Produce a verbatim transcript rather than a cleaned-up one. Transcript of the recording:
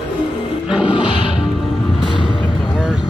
It's the worst.